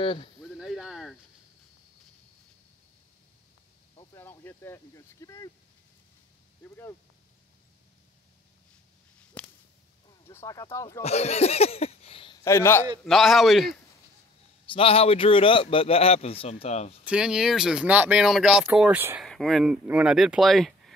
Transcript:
With an 8 iron. Hopefully I don't hit that and go skiboo. Here we go. Just like I thought it was gonna be. Hey, not how we. It's not how we drew it up, but that happens sometimes. 10 years of not being on the golf course. When I did play,